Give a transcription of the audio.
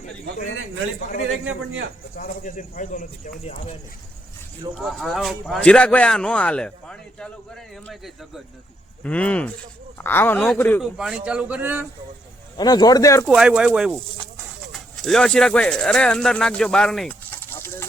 પકડી રાખ, નળી પકડી રાખ ને પણ ન્યા. ચિરાગભાઈ, આ નો હાલે. પાણી ચાલુ કરે ને એમાંય કઈ ધગ જ નથી. આવા નોકરી. તું પાણી ચાલુ કરે ને. અને જોડ દે હરખું. આવ્યું આવ્યું આવ્યું. લ્યો ચિરાગભાઈ, અરે અંદર નાખજો, બહાર નહીં. આપણે.